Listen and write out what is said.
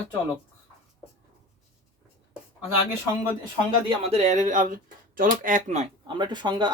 চলক। আচ্ছা, আগে সংজ্ঞা দিয়ে আমাদের অ্যারের আর চলক এক নয়, আমরা একটু সংজ্ঞা।